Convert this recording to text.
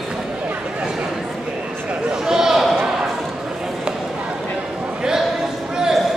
Get his wrist.